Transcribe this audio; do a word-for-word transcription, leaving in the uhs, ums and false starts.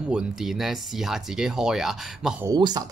換電咧，試下自己開啊，咁啊好實。